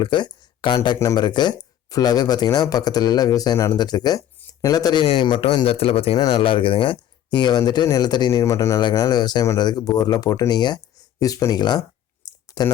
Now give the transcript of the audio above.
உங்களுக்கு கான்டாக்ட் நம்பருக்கு. ஃபுல்லாகவே பார்த்தீங்கன்னா பக்கத்துல எல்லாம் விவசாயம் நடந்துகிட்ருக்கு. நிலத்தடி நீர் மட்டம் இந்த இடத்துல பார்த்தீங்கன்னா நல்லா இருக்குதுங்க. நீங்கள் வந்துட்டு நிலத்தடி நீர் மட்டம் நல்லா இருக்கனால விவசாயம் பண்ணுறதுக்கு போர்லாம் போட்டு நீங்கள் யூஸ் பண்ணிக்கலாம். தென்னை.